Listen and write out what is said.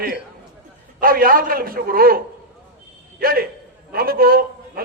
ನಾವು ಯಾವ್ದ್ರಲ್ಲಿ ವಿಶ್ವಗುರು ಹೇಳಿ? ನಮಗೂ.